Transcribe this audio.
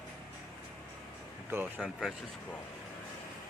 Ito, San Francisco.